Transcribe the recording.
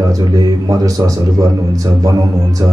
हजुरले मदर ससहरू गर्नुहुन्छ, बनाउनुहुन्छ।